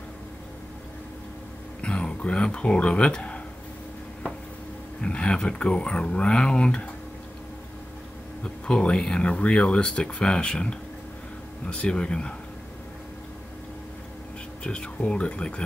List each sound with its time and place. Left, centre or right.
1.8 s speech: centre
5.0 s speech: centre
8.6 s speech: centre
14.6 s speech: centre